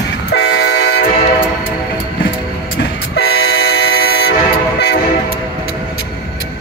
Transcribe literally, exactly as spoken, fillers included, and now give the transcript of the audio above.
(no speech)